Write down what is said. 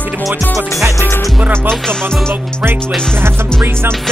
Anymore just wasn't cutting it, so we put our post up on the local Craigslist to have some threesome.